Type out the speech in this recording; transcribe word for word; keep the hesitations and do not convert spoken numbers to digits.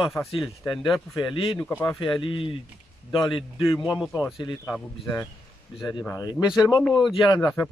Facile, tender pour faire li, nous capables de faire li dans les deux mois, je pense les travaux bien, bien démarrer. Mais seulement, moi, dire une affaire.